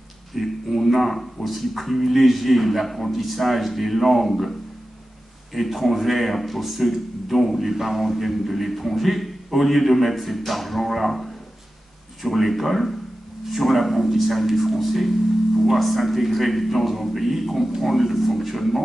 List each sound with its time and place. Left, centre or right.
0.3 s speech: centre